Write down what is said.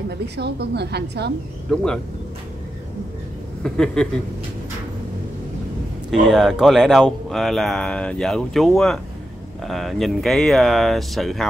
Mà biết số của người hàng xóm. Đúng rồi. Thì có lẽ đâu là vợ của chú á, nhìn cái sự hào.